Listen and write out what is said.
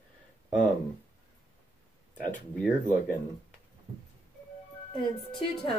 That's weird looking. And it's two-tone.